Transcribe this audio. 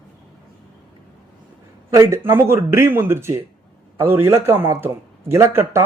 Right, நமக்கு ஒரு dream வந்துருச்சு, அது ஒரு இலக்கா மாத்திரம். இலக்கை.